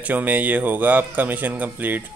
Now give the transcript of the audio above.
में ये होगा आपका मिशन कंप्लीट।